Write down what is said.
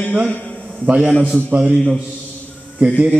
Vayan a sus padrinos que tienen.